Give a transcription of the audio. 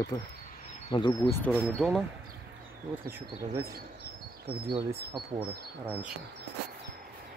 На другую сторону дома. И вот хочу показать, как делались опоры раньше.